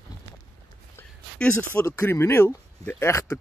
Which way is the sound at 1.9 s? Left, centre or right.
Left.